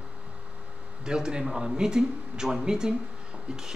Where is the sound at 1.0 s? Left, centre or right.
Centre.